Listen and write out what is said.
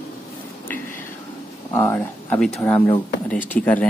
और अभी थोड़ा हम लोग रेस्ट ही कर रहे हैं।